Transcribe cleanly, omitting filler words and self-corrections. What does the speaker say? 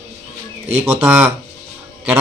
এই কথা।